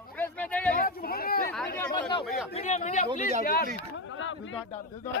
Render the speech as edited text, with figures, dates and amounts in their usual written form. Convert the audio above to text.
Press में नहीं है। Please media मत आओ। Media, media, please यार। This is not done. This is not.